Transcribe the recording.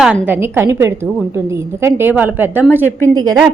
అందరినీ కనిపెడుతూ ఉంటుంది. ఎందుకంటే వాళ్ళ పెద్దమ్మ చెప్పింది కదా.